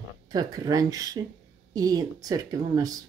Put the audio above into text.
Как раньше. И церковь у нас.